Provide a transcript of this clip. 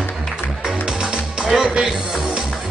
Trophy.